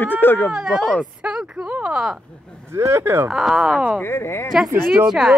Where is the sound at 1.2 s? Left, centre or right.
Centre.